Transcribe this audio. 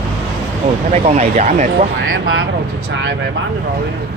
Ôi thấy mấy con này rã mệt quá. Mẹ ba cái đồ xịt xài về bán rồi.